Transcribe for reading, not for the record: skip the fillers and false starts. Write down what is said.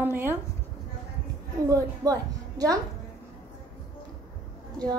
Come here. Good boy. Jump. Jump.